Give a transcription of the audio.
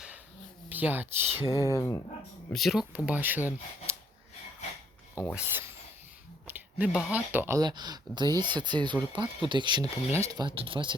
5 зірок побачили. Ось. Небагато, але здається, цей зорепад буде, якщо не помиляюсь, до 20.